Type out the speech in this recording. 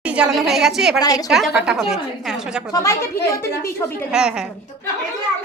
জ্বালানো হয়ে গেছে, এবার কেকটা কাটা হবে। হ্যাঁ, সোজা করে দাও। সবাইকে ভিডিওতে নিবি ছবিটা। হ্যাঁ।